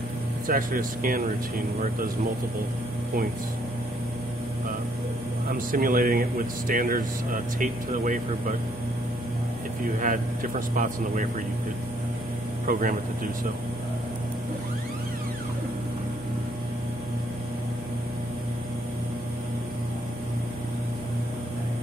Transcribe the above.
It's actually a scan routine where it does multiple points. I'm simulating it with standards taped to the wafer, but if you had different spots in the wafer, you could program it to do so.